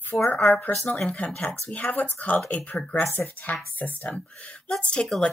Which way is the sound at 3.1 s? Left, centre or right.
Left.